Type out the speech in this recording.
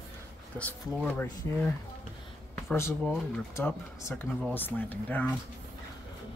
This floor right here, first of all, ripped up. Second of all, slanting down.